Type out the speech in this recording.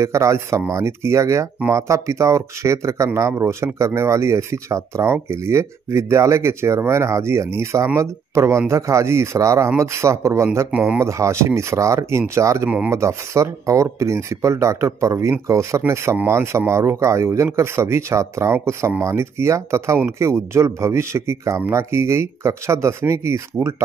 देकर आज सम्मानित किया गया। माता पिता और क्षेत्र का नाम रोशन करने वाली ऐसी छात्राओं के लिए विद्यालय के चेयरमैन हाजी अनीस अहमद, प्रबंधक हाजी इसरार अहमद, सह प्रबंधक मोहम्मद हाशिम इसरार, इंचार्ज मोहम्मद अफसर और प्रिंसिपल डॉक्टर परवीन कौसर ने सम्मान समारोह का आयोजन कर सभी छात्राओं को सम्मानित किया तथा उनके उज्जवल भविष्य की कामना की गई। कक्षा 10वीं की स्कूल।